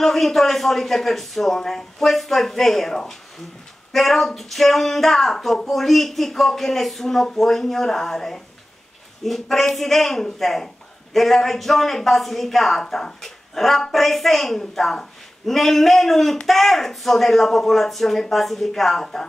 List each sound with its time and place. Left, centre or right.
0.0 s speech: centre